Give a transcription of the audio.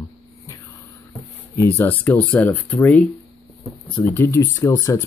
He's a skill set of 3. So they did do skill sets.